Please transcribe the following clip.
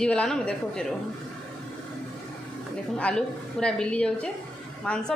ଗଲାନ, ମୁଇଁ ଦେଖଉଛେ ରୁହ। ଦେଖୁନ୍, ଆଲୁ ପୁରା ବିଲି ଯାଉଛେ, ମାଂସ।